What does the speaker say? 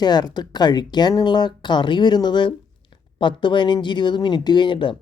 ചേർത്ത് കഴിക്കാനുള്ള കറി വരുന്നത് 10, 15, 20 മിനിറ്റ് കഴിഞ്ഞിട്ടാണ്.